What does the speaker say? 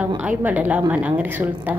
Ay malalaman ang resulta.